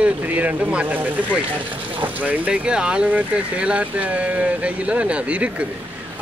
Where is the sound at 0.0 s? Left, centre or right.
Right.